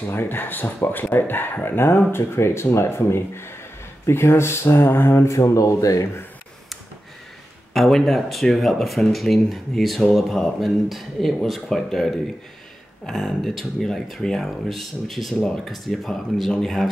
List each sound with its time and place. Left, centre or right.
0.1 s speech: left
2.1 s speech: left
7.7 s speech: centre